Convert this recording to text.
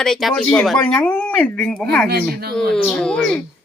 ได้จับอีกบ่ บ่หยังไม่ดึงออกมากิน โอ้ย